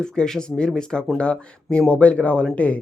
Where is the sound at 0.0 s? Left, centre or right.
Centre.